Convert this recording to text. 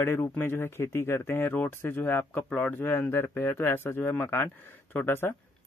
बड़े रूप में जो है खेती करते हैं। रोड से जो है आपका प्लॉट जो है अंदर पे है, तो ऐसा जो है मकान छोटा सा।